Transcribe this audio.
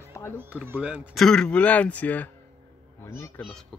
Wpadł. Turbulencje. Turbulencje. Monika na spokojnie.